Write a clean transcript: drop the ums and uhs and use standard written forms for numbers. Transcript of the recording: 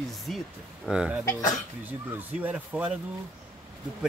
Visita lá do presídio do Zil era fora do